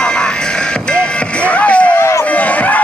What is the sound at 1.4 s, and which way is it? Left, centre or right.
Music, left.